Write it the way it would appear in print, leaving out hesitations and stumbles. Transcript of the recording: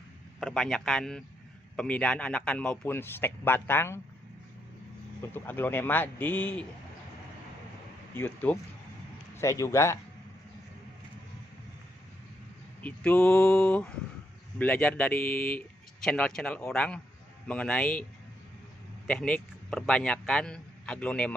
Perbanyakan pemindahan anakan maupun stek batang untuk aglonema di YouTube. Saya juga itu belajar dari channel-channel orang mengenai teknik perbanyakan aglonema.